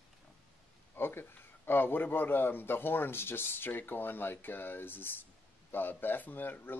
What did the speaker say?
Okay. What about the horns just straight going like, is this Baphomet related?